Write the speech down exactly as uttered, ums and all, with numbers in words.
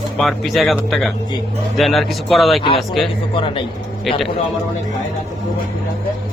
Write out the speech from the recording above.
Per piece এক হাজার টাকা। জি। দেন আর কিছু করা যায় কিনা আজকে? আর কোনো কিছু করা নাই। এটা- তারপরে আমার অনেক ভাইরা আছে, প্রবাসীরা আছে।